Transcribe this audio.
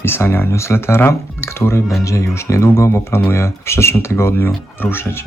Pisania newslettera, który będzie już niedługo, bo planuję w przyszłym tygodniu ruszyć.